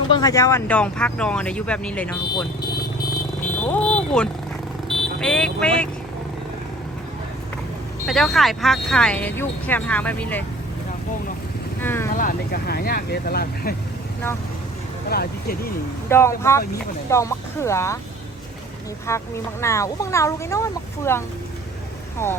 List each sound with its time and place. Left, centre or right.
0.1 s speech: centre
3.7 s vehicle: centre
4.9 s speech: centre
8.0 s speech: centre
11.8 s speech: centre
12.1 s speech: left
15.1 s speech: left
16.0 s speech: centre
19.1 s speech: centre